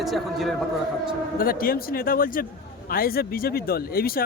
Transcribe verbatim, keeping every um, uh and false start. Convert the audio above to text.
এখন জেলের ভাত ওরা খাচ্ছে। দাদা, টিএমসি নেতা বলছে আইএসএফ বিজেপির দল, এই বিষয়ে।